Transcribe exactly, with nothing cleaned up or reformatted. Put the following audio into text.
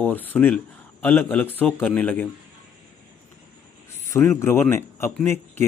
और सुनील अलग अलग शो करने लगे। सुनील ग्रोवर ने अपने।